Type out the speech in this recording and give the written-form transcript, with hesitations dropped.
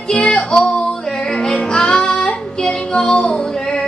Get older and I'm getting older.